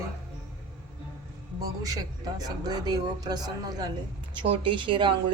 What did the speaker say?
बघू शकता, सगळे देव प्रसन्न झाले. छोटीशी रांगोळी.